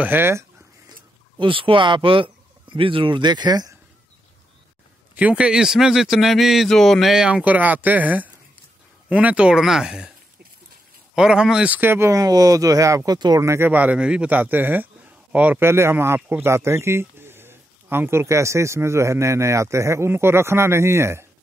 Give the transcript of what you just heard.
है उसको आप भी ज़रूर देखें, क्योंकि इसमें जितने भी जो नए अंकुर आते हैं उन्हें तोड़ना है। और हम इसके वो जो है आपको तोड़ने के बारे में भी बताते हैं। और पहले हम आपको बताते हैं कि अंकुर कैसे इसमें जो है नए नए आते हैं, उनको रखना नहीं है।